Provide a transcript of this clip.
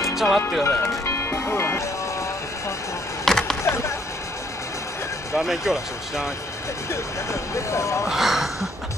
ちょっと待ってください。画面今日らし知らない。